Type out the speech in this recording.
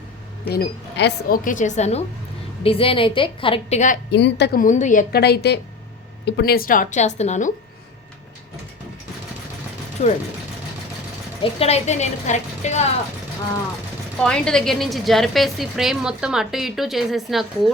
నేను yes okay చేశాను. Design అయితే కరెక్ట్గా ఇంతకు ముందు ఎక్కడైతే, ఇప్పుడు నేను స్టార్ట్ చేస్తున్నాను చూడండి, ఎక్కడైతే నేను కరెక్ట్గా పాయింట్ దగ్గర నుంచి జరిపేసి ఫ్రేమ్ మొత్తం అటు ఇటు చేసేసినా కూడా.